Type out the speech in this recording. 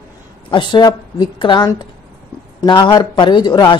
अशरफ, विक्रांत, नाहर, परवेज और।